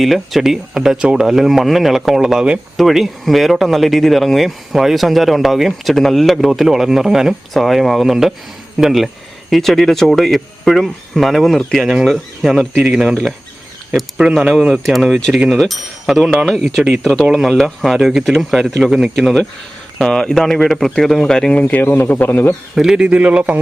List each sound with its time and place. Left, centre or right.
0.0 s speech: centre
2.7 s speech: centre
12.7 s speech: centre
14.7 s speech: centre
20.0 s speech: centre
21.5 s speech: left
22.7 s a man's voice: centre; by 23.6 s right